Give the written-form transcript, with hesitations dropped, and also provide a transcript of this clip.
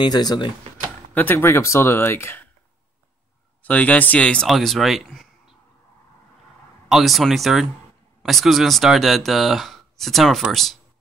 Need to tell you something. I'm gonna take a break up soda, like. So you guys see it's August, right? August 23rd. My school's gonna start at September 1st.